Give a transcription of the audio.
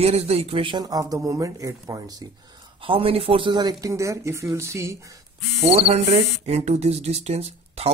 Here is the equation of the moment at point C. How many forces are acting there? If you will see, 400 into this distance,